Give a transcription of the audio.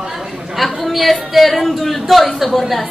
Acum este rândul 2 să vorbească.